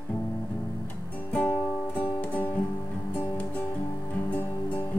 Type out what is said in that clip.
(no speech)